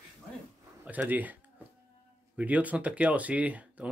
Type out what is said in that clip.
اچھا جی، ویڈیو تساں تکیا ہوسی۔ تے ہن